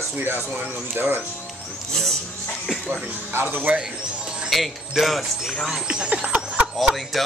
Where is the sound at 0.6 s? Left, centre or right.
Right.